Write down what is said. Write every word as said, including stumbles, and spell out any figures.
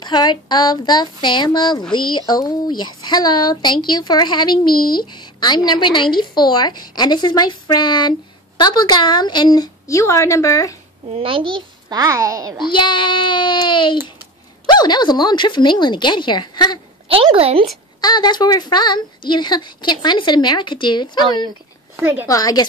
Part of the family. Oh, yes. Hello. Thank you for having me. I'm number ninety-four, and this is my friend, Bubblegum, and you are number ninety-five. Yay! Whoa, that was a long trip from England to get here. England? Oh, that's where we're from. You know, can't find us in America, dude. Oh, you okay. Well, I guess.